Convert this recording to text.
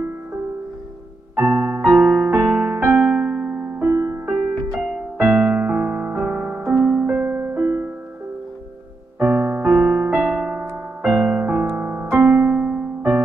(no speech)